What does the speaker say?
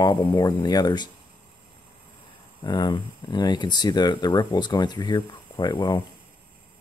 Wobble more than the others. You can see the ripples going through here quite well.